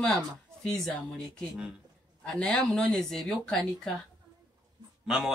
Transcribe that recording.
Maama fiizi amuleke. Naye amunoonyeza ebyokkanika. Maama.